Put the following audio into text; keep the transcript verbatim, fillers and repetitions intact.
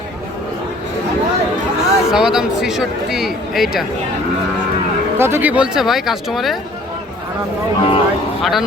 চাওয়া দাম ছেষট্টি। এইটা কত কি বলছে ভাই কাস্টমারে? আটান্ন।